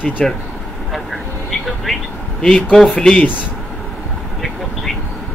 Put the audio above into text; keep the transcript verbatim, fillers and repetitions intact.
चीचड़। Eco fleece. Eco fleece.